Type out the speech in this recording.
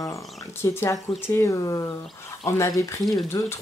qui était à côté en avait pris 2,